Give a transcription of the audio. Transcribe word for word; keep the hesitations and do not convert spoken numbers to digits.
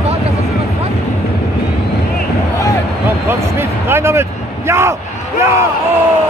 Komm, komm, Schmidt, rein damit! Ja! Ja! Oh!